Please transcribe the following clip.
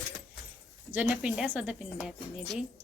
జొన్న పిండి సొద్ద పిండి పిన్ని ఇది?